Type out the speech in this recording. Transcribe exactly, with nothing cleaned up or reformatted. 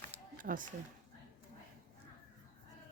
আছে।